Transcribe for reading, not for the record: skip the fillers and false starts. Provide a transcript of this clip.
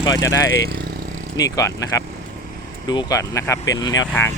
ก็จะได้ นี่ก่อนนะครับ ดูก่อนนะครับ เป็นแนวทาง